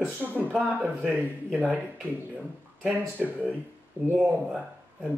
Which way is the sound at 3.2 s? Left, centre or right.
Right.